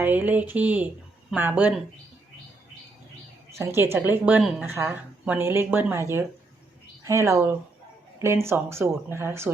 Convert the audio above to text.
เลขที่มาเบิ้ล สังเกตจากเลขเบิ้ลนะคะ วันนี้เลขเบิ้ลมาเยอะ ให้เรา เล่น2สูตรนะคะสูตร